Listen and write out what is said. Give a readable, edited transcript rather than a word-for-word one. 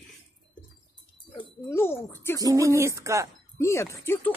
Ну, те, кто Феминистка. Нет, те, кто